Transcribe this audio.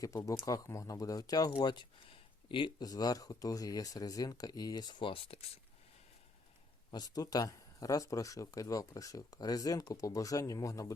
По боках можна буде втягувати. І зверху теж є резинка і є фастекс. Ось тут раз прошивка і два прошивка. Резинку по бажанню можна буде.